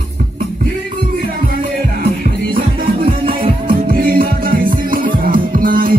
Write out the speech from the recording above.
Ndiri kukwira manera, handichada kunanaira, ndini ndakaisimudza.